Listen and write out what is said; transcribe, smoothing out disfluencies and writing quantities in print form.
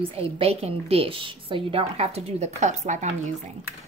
Use a baking dish, so you don't have to do the cups like I'm using.